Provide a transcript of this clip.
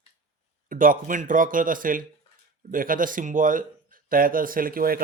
Document draw करत असेल, एखादा सिम्बॉल तयार करत असेल किंवा.